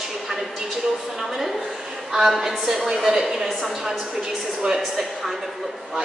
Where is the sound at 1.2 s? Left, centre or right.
Centre.